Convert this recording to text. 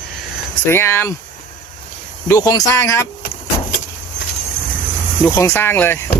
สวยงาม ดูโครงสร้างครับ ดูโครงสร้างเลย